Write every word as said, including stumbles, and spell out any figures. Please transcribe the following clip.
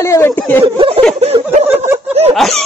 வெட்டி.